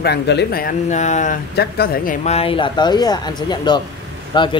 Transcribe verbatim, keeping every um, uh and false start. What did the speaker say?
Rằng clip này anh chắc có thể ngày mai là tới anh sẽ nhận được. Rồi.